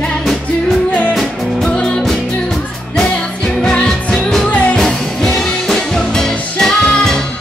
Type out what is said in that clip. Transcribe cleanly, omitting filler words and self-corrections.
How you do it? Roll up your dues, let's get right to it. Hit me with your best shot.